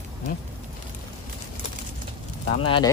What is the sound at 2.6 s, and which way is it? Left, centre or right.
Speech, centre.